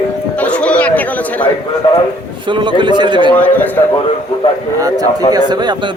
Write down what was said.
তাহলে 16 লাখ টাকা হলে ছেড়ে দেবো। 16 লক্ষ হলে ছেড়ে দেবেন। আচ্ছা, ঠিক আছে ভাই, আপনাকে।